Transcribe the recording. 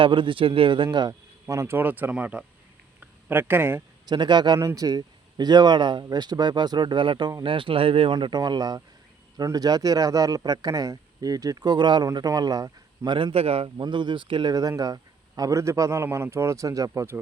అభివృద్ధి చెందే విధంగా మనం చూడొచ్చు అన్నమాట. ప్రక్కనే చినకాకాని నుంచి విజయవాడ west bypass road వెళ్ళటం, నేషనల్ హైవే ఉండటం వల్ల రెండు జాతీయ రహదారుల ప్రక్కనే ఈ టిడ్కో గృహాలు ఉండటం వల్ల మరింతగా ముందుకు దూసుకెళ్లే విధంగా అభివృద్ధి పదంలో మనం చూడొచ్చు అని చెప్పవచ్చు.